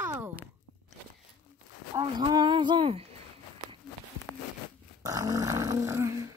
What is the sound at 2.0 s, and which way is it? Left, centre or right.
Speech, centre.